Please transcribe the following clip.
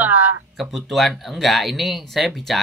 Kebutuhan enggak, ini saya bicara.